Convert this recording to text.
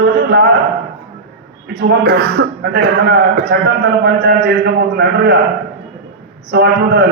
రోజు లా it's own course, అంటే మన చట్టం తన పని తాను చేసుకపోతుంది అంటారుగా. సో అట్లుంటుంది.